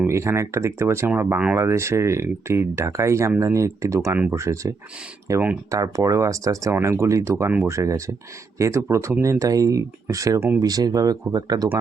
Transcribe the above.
এখানে একটা দেখতে পাচ্ছি আমরা বাংলাদেশের একটি ঢাকাই জামদানি একটি দোকান বসেছে এবং তারপরেও আস্তে আস্তে অনেকগুলি দোকান বসে গেছে। যেহেতু প্রথম দিন তাই সেরকম বিশেষভাবে খুব একটা দোকান।